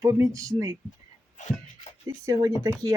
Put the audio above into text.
Помічник. І сьогодні такий.